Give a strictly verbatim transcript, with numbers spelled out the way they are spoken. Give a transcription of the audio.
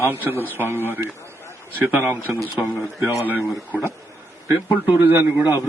రామచంద్ర స్వామి వారి, సీతారామచంద్ర స్వామి వారి దేవాలయం వరకు కూడా టెంపుల్ టూరిజాన్ని కూడా.